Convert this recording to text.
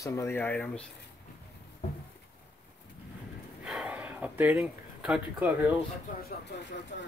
Some of the items. Updating Country Club Hills.